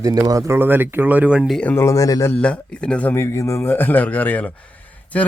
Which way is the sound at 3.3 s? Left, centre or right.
Left.